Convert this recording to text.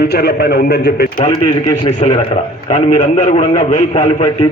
టీచర్ల పైన ఉందని చెప్పి క్వాలిటీ ఎడ్యుకేషన్ ఇస్తలేరు అక్కడ. కానీ మీరందరూ కూడా వెల్ క్వాలిఫైడ్.